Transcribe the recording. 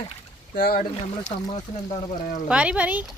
നമ്മള് സമ്മാസിന് എന്താണ് പറയാനുള്ളത്? പറി പറി.